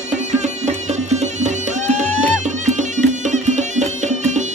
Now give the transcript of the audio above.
(no speech)